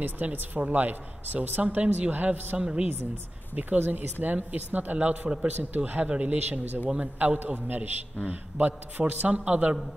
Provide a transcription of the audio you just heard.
Islam, it's for life. So sometimes you have some reasons, because in Islam it's not allowed for a person to have a relation with a woman out of marriage. But for some other